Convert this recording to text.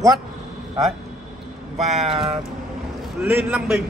Đấy. Và lên 5 bình.